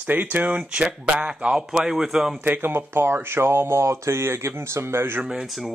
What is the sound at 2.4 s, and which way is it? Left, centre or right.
Speech, right.